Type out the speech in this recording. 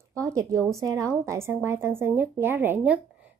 Có dịch vụ xe đón tại sân bay Tân Sơn Nhất giá rẻ nhất.